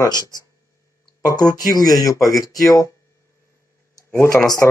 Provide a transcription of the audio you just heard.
Значит, покрутил я ее, повертел. Вот она.